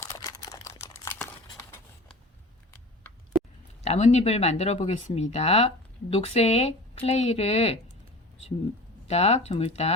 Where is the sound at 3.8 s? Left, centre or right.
Left.